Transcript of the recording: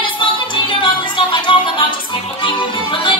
A small container of the stuff I talk about, just carefully remove the lid.